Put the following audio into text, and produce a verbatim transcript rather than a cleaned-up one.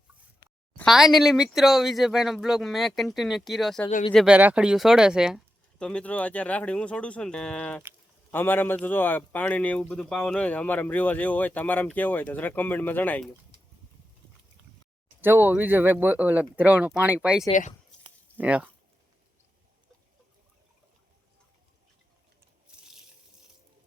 Finally મિત્રો, વિજયભાઈનો blog મેં continue કર્યો છે. જો વિજયભાઈ રાખડીયું છોડે છે. તો મિત્રો, અત્યારે રાખડી હું છોડું છું ને, અમારામાં તો જો આ પાણી ને એવું બધું પાવાનું હોય ને, અમારામાં રિવાજ એવો હોય, તમારામાં કેવો હોય તો જરા કમેન્ટમાં જણાવી ગયો. જુઓ, વિજયભાઈ બો- ઓલા દ્રવણું પાણી પાય છે. યો.